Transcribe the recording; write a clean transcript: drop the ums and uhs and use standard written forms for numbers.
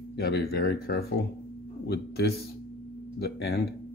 You gotta be very careful with this, the end.